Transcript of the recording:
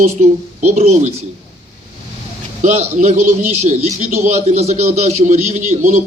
Мосту, Бобровиці. Та найголовніше – ліквідувати на законодавчому рівні монополію.